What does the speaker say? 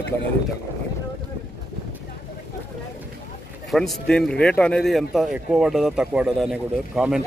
అనేది విధంగా ఉన్నాయి ఫ్రెండ్స్. దీని రేట్ అనేది ఎంత ఎక్కువ పడ్డదా తక్కువ పడ్డదా అని కూడా కామెంట్.